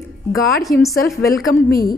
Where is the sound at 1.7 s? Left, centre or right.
Left.